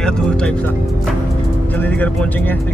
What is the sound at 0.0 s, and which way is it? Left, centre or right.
A man's voice, centre.